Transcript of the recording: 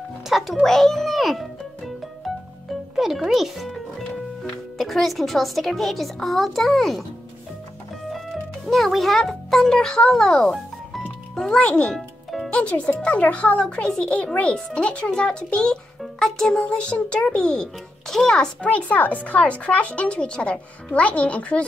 Tucked way in there. Good grief. The cruise control sticker page is all done. Now we have Thunder Hollow. Lightning enters the Thunder Hollow Crazy 8 race, and it turns out to be a demolition derby. Chaos breaks out as cars crash into each other. Lightning and Cruise